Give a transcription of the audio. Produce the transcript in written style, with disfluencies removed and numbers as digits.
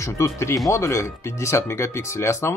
Тут три модуля, 50 мегапикселей основной.